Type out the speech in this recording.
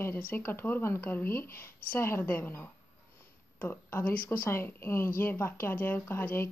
है जैसे कठोर बनकर भी सहृदय बनो। तो अगर इसको ये वाक्य आ जाए और कहा जाए।